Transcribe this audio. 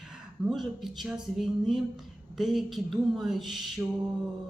Може, під час війни деякі думають, що